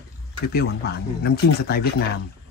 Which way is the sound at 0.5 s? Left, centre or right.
Left.